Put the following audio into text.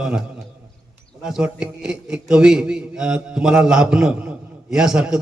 मला असं वाटतं की एक कवी तुम्हाला लाभणं यासारखं.